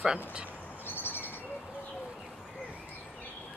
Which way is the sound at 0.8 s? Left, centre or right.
Left.